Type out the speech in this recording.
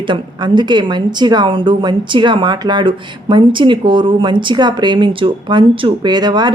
అందుకే మంచిగా ఉండు, మంచిగా మాట్లాడు, మంచిని కోరు, మంచిగా ప్రేమించు, పంచు, పేదవారి.